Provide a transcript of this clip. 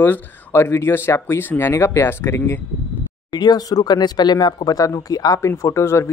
और वीडियो से आपको ये समझाने का प्रयास करेंगे। वीडियो शुरू करने से पहले मैं आपको बता दूं कि आप इन फोटोज़ और